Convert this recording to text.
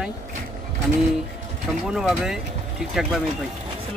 আমি সম্পূর্ণভাবে ঠিকঠাকভাবে পাইছি।